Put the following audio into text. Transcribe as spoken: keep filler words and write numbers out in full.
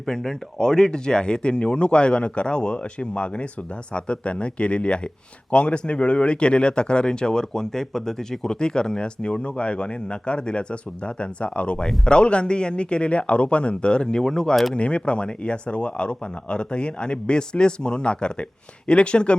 Independent audit जे आहे ते निवडणूक आयोगानं करावं अशी मागणी सुद्धा सातत्यानं केलेली आहे. काँग्रेसने वेळोवेळी केलेल्या तक्रारींच्यावर कोणत्याही पद्धतीची कृती करण्यास निवडणूक आयोगाने नकार दिल्याचा सुद्धा त्यांचा आरोप आहे. राहुल गांधी यांनी केलेल्या आरोपानंतर निवडणूक आयोग नेहमीप्रमाणे या सर्व आरोपांना अर्थहीन आणि बेसलेस म्हणून नाकारते. इलेक्शन.